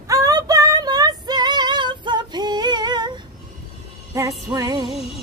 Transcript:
All by myself up here. That's when.